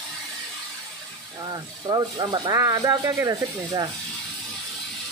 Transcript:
Nah, terlalu lambat. Nah, ada, oke, udah sip nih, dah.